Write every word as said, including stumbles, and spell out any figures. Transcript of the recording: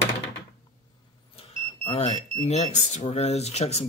All right, next we're gonna check some